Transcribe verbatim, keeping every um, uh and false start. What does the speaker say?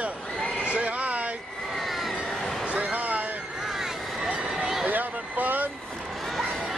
Say hi. Say hi. Are you having fun?